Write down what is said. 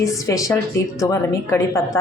Special टीप तुम्हाला मी कढीपत्ता.